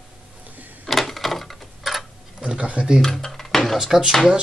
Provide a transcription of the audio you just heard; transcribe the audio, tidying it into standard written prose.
El cajetín de las cápsulas.